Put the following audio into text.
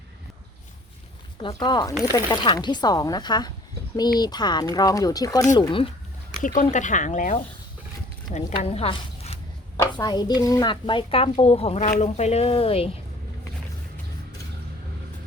แล้วก็นี่เป็นกระถางที่สองนะคะ มีฐานรองอยู่ที่ก้นหลุมที่ก้นกระถางแล้ว เหมือนกันค่ะ ใส่ดินหมักใบก้ามปูของเราลงไปเลย